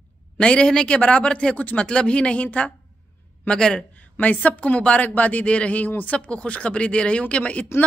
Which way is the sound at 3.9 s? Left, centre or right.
Left.